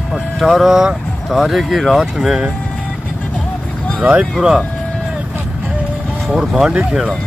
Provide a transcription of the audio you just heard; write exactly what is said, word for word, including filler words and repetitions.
अठारह तारीख की रात में रायपुरा और बांडीखेड़ा।